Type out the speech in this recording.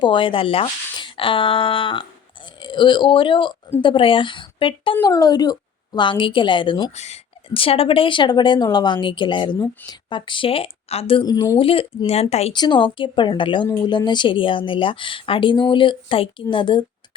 പോയതല്ല. ഓരോ എന്താ പറയുക, പെട്ടെന്നുള്ളൊരു വാങ്ങിക്കലായിരുന്നു. ശടപടേ ശടപടേന്നുള്ള വാങ്ങിക്കലായിരുന്നു. പക്ഷേ അത് നൂല് ഞാൻ തയ്ച്ച് നോക്കിയപ്പോഴുണ്ടല്ലോ, നൂലൊന്നും ശരിയാകുന്നില്ല. അടിനൂല് തയ്ക്കുന്നത്.